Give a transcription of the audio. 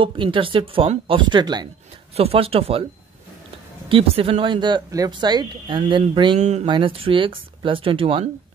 Intercept form of straight line. So first of all, keep 7y in the left side and then bring minus 3x plus 21.